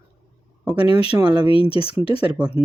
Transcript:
ఒక నిమిషం అలా వేయించేసుకుంటే సరిపోతుంది.